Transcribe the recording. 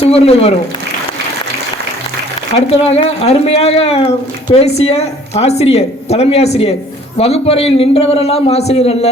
Sugar நோய் வரும். அடுத்ததாக அருமையாக பேசிய ஆசிரியர், தலைமை ஆசிரியர், வகுப்பறையில் நின்றவரெல்லாம் ஆசிரியர் அல்ல.